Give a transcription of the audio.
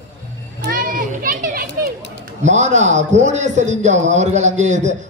மானா கோணேசலிங்கம் அவர்கள் அங்கே.